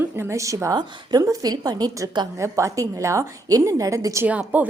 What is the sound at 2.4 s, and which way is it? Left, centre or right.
A woman's voice, right.